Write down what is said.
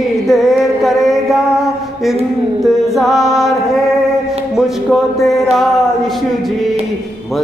देर करेगा, इंतजार है मुझको तेरा यीशु जी।